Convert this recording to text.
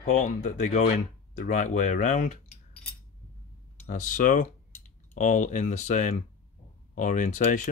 Important that they go in the right way around, as so, all in the same orientation.